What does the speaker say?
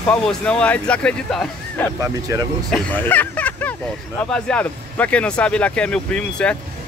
Por favor, senão vai desacreditar. É, pra mentir era você, mas eu não posso, né? Rapaziada, pra quem não sabe, ele aqui é meu primo, certo?